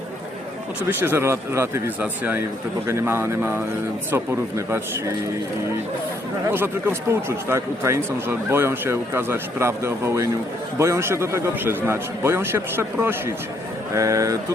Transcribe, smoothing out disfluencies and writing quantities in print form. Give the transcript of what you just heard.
Oczywiście, że relatywizacja i to w ogóle nie ma co porównywać i można tylko współczuć, tak, Ukraińcom, że boją się ukazać prawdę o Wołyniu, boją się do tego przyznać, boją się przeprosić.